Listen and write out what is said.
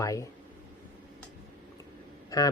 ไบต์ 5